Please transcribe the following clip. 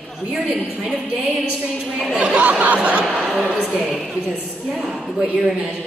Weird and kind of gay in a strange way. Like, it was like, oh, it was gay because what you're imagining.